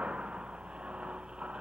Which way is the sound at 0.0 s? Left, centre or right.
Right.